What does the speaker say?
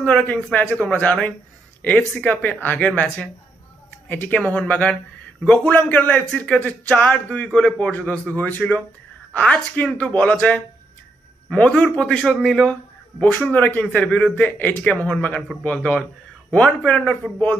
Bashundhara Kings ম্যাচে তোমরা জানোই এএফসি কাপে আগের ম্যাচে এটিকে মোহনবাগান গোকুলাম কেরালা এফসির কাছে 4-2 গোলে পর্যদস্ত হয়েছিল। আজ কিন্তু বলা যায় মধুর প্রতিশোধ নিল বসুন্ধরা কিংসের বিরুদ্ধে এটিকে মোহনবাগান ফুটবল দল। Juan ফেরান্ডোর football.